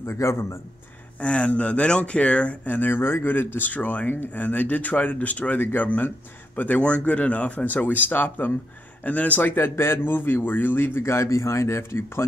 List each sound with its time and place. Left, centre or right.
0.0 s speech: left
1.2 s speech: left
2.6 s speech: left
3.5 s speech: left
9.6 s speech: left
10.1 s speech: left
11.0 s speech: left